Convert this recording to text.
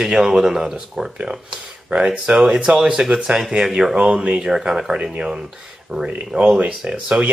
You're dealing with another Scorpio, right? So it's always a good sign to have your own major arcana card in your own reading. Always is. So.